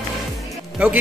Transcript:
Okay.